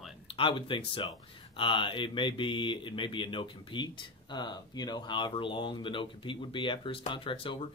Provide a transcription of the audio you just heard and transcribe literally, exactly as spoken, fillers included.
I would think so. Uh, it may be it may be a no compete. Uh, you know, however long the no compete would be after his contract's over.